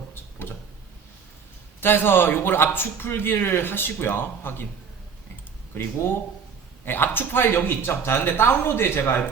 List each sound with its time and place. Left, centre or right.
0.1 s a sound: left
1.8 s a man's voice: left
5.7 s a man's voice: left